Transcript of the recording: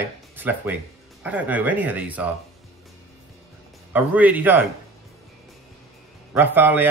It's left wing. I don't know who any of these are. I really don't. Rafael.